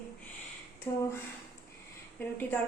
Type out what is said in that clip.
তো রুটি।